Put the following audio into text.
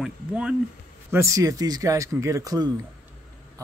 1. Let's see if these guys can get a clue.